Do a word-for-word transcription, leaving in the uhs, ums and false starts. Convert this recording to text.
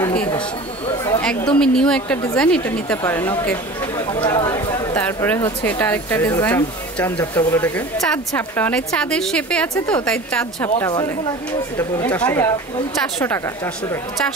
একদমই নিউ একটা ডিজাইন, এটা নিতে পারেন। ওকে, তারপরে হচ্ছে এটা আরেকটা ডিজাইন, চাঁদ ঝাপটা বলে এটাকে, চাঁদ ঝাপটা, মানে চাঁদের শেপে আছে তো তাই চাঁদ ঝাপটা বলে। এটা পড়বে চারশো টাকা। চারশো টাকা, চারশো টাকা।